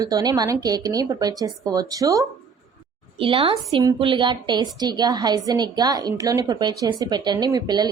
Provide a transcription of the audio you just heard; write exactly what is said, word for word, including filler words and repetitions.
తోనే మనం కేక్ని ప్రిపేర్ చేసుకోవచ్చు. ఇలా సింపుల్గా, టేస్టీగా, హైజెనిక్గా ఇంట్లోనే ప్రిపేర్ చేసి పెట్టండి. మీ పిల్లలు.